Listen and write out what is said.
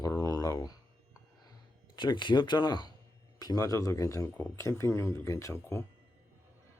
걸어놓으려고. 좀 귀엽잖아. 비 맞아도 괜찮고 캠핑용도 괜찮고.